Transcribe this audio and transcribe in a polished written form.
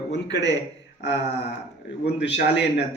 ಒಂದು ಕಡೆ ಒಂದು ಶಾಲೆಯನ್ನು.